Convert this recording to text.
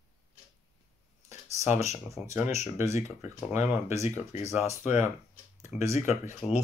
Savršeno funkcioniše, bez ikakvih problema, bez ikakvih zastoja, bez ikakvih.